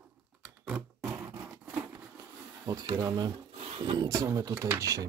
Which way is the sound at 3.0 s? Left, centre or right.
Right.